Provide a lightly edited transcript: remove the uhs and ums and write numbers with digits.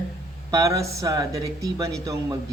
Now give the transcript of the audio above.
Para sa direktiba nitong.